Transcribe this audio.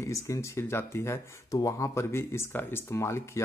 Skin छिल जाती है तो वहां पर भी इसका इस्तेमाल किया।